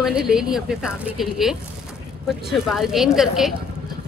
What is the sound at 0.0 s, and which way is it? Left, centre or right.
Speech, centre.